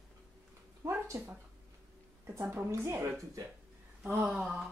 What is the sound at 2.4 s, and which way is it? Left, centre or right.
Speech, right.